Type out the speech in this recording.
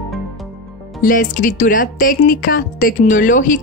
La escritura técnica, tecnológica.